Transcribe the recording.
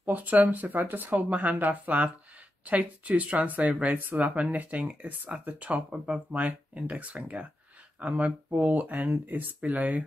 bottom. So if I just hold my hand out flat, take the two strands over it so that my knitting is at the top above my index finger and my ball end is below.